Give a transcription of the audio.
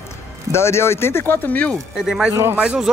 Daria 84 mil. Eu dei mais uns